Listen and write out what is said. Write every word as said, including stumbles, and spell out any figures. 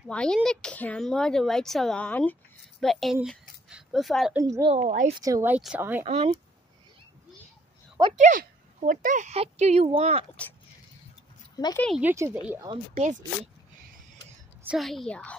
Why in the camera the lights are on, but in, but in real life the lights aren't on? What the, what the heck do you want? I'm making a YouTube video. I'm busy. So yeah.